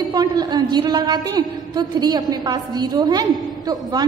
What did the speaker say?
Point 0 लगाते हैं तो 3 अपने पास 0 है, तो 1।